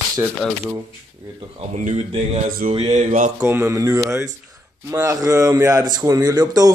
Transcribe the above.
Shit en zo. Je weet toch, allemaal nieuwe dingen en zo. Jee, welkom in mijn nieuwe huis. Maar ja, het is gewoon om jullie op de hoogte.